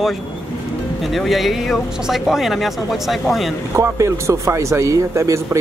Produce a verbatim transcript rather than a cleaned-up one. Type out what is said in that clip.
Loja, entendeu? E aí eu só saí correndo, a minha ação pode sair correndo. E qual apelo que o senhor faz aí, até mesmo para